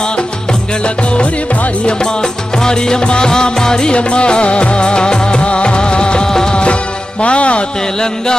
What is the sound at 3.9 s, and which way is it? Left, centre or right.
Music of bollywood, left.